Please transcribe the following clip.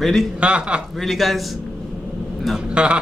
Really? Really, guys? No.